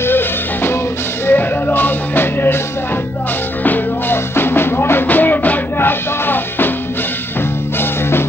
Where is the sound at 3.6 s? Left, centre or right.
Left.